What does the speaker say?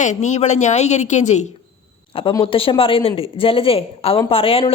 നീ ഇവളെ ന്യായീകരിക്കുകയും ചെയ്. അപ്പം മുത്തശ്ശൻ പറയുന്നുണ്ട്, ജലജെ, അവൻ പറയാനുള്ള